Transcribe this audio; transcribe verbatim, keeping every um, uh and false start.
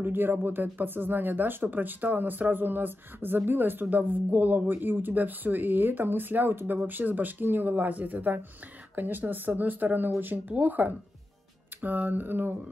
Людей работает подсознание, да, что прочитала, она сразу у нас забилась туда в голову, и у тебя все, и эта мысля у тебя вообще с башки не вылазит. Это, конечно, с одной стороны, очень плохо, ну,